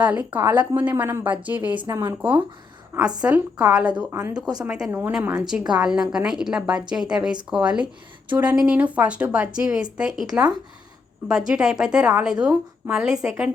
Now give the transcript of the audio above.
కాలకముందే మనం బజ్జీ వేసినాం అనుకో అస్సలు కాలదు. అందుకోసం అయితే నూనె మంచిగా కాలినాకనే ఇట్లా బజ్జీ అయితే వేసుకోవాలి. చూడండి, నేను ఫస్ట్ బజ్జీ వేస్తే ఇట్లా బజ్జీ టైప్ అయితే రాలేదు. మళ్ళీ సెకండ్.